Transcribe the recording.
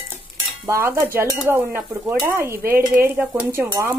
బాగా జలుబుగా ఉన్నప్పుడు కూడా ఈ వేడి వేడిగా కొంచెం వాము.